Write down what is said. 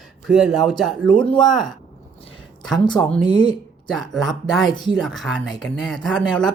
เพื่อเราจะลุ้นว่า ทั้งสองนี้จะรับได้ที่ราคาไหนกันแน่ ถ้าแนวรับ